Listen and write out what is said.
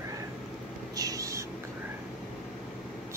Scratch, scratch.